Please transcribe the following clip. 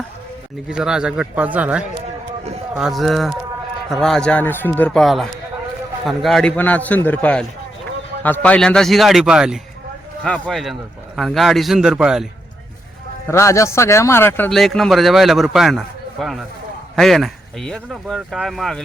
आणि राजा गटपास झालाय आज. राजा आणि सुंदर पळाला आणि गाडी पण आज सुंदर पळाली. आज पहिल्यांदाच ही गाडी पळाली. हा, पहिल्यांदाच. आणि गाडी सुंदर पळाली. राजा सगळ्या महाराष्ट्रातल्या एक नंबराच्या बैलाबरोबर पळणार. पाहणार. आहे का नाही? एक नंबर काय मागले.